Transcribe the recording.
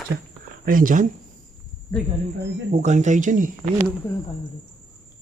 Ayan dyan. Hindi, galing tayo dyan. Oh, galing tayo dyan eh. Ayan oh. Dito na tayo ulit.